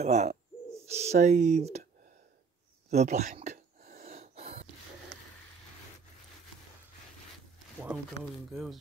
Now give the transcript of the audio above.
That saved the plank. Wild Golden Girls.